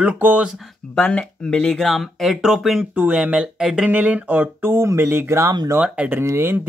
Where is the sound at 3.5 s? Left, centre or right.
Centre.